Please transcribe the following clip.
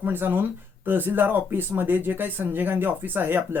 Documents आणून तहसीलदार ऑफिसमध्ये, जे काही संजय गांधी ऑफिस आहे आपलं.